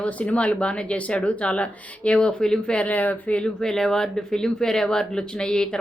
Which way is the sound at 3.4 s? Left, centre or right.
Centre.